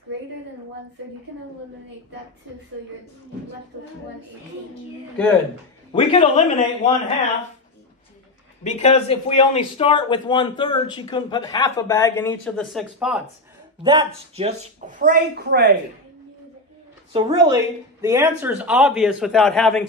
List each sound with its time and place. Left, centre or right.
5.9 s a man's voice: centre
8.6 s a man's voice: left; by 13.2 s centre
13.8 s speech: centre
17.1 s a woman's voice: centre